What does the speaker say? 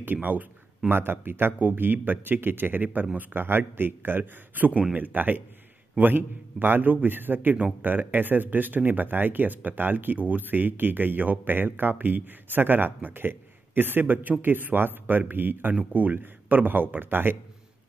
Mickey mouse. माता पिता को भी बच्चे के चेहरे पर मुस्कुराहट देखकर सुकून मिलता है। वहीं बाल रोग विशेषज्ञ doctor SS Bisht ने बताया कि अस्पताल की ओर से की गई यह पहल काफी सकारात्मक है। इससे बच्चों के स्वास्थ्य पर भी अनुकूल प्रभाव पड़ता है।